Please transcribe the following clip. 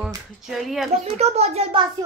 चलिए अभी मम्मी तो बहुत जल्दबाजी।